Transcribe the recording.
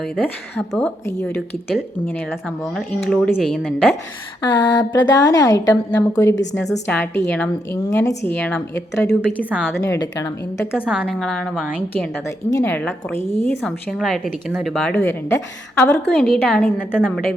ഇത്. അപ്പോൾ ഈ ഒരു കിറ്റിൽ ഇങ്ങനെയുള്ള സംഭവങ്ങൾ ഇൻക്ലൂഡ് ചെയ്യുന്നുണ്ട്. പ്രധാനമായിട്ടും നമുക്കൊരു ബിസിനസ് സ്റ്റാർട്ട് ചെയ്യണം, എങ്ങനെ ചെയ്യണം, എത്ര രൂപയ്ക്ക് സാധനം എടുക്കണം, എന്തൊക്കെ സാധനങ്ങളാണ് വാങ്ങിക്കേണ്ടത്, ഇങ്ങനെയുള്ള കുറേ സംശയങ്ങളായിട്ടിരിക്കുന്ന ഒരുപാട് പേരുണ്ട്. അവർക്ക് വേണ്ടിയിട്ടാണ് ഇന്നത്തെ നമ്മുടെ